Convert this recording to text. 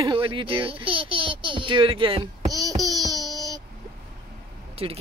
What are you doing? Do it again. Do it again.